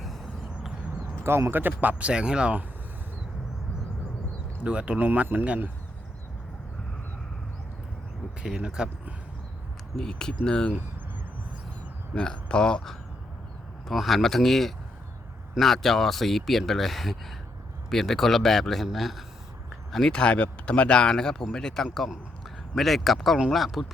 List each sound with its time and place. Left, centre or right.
0.0 s vehicle: centre
1.1 s a sound: right
1.5 s speech: right; by 2.6 s centre
4.6 s speech: centre
8.4 s speech: centre
10.0 s speech: centre
12.1 s speech: centre